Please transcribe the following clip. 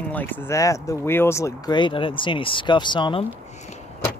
Like that. The wheels look great. I didn't see any scuffs on them.